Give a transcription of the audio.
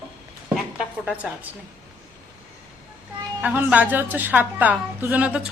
একটা ফোঁটা চার্জ নেই। এখন বাজে হচ্ছে 7টা, দুজনে তো।